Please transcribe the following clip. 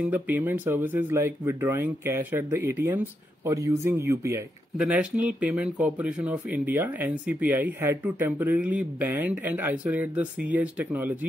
The payment services like withdrawing cash at the ATMs or using UPI. The National Payment Corporation of India, NCPI, had to temporarily ban and isolate the C-Edge technology.